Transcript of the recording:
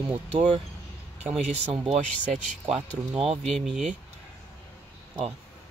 Motor, que é uma injeção Bosch 749ME. Ó.